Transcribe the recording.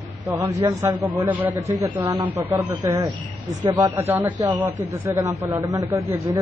तो हम जीएम साहब को बोले कि ठीक है तुम्हारा नाम पर कर देते हैं। इसके बाद अचानक क्या हुआ कि दूसरे के नाम पर अलॉटमेंट कर दिए। बिना।